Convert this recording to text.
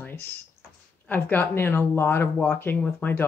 Nice. I've gotten in a lot of walking with my dog.